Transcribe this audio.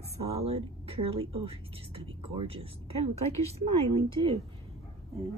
Solid, curly. Oh, he's just gonna be gorgeous. Kind of look like you're smiling too. And